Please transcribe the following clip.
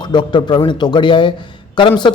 Doctor Pravin તોગડિયાએ Karamsad.